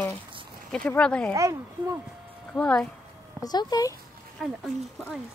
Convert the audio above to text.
Get your brother hand. Hey, come on. Come on. It's okay.